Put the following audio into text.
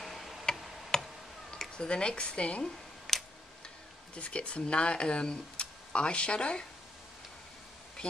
So the next thing, just get some eyeshadow.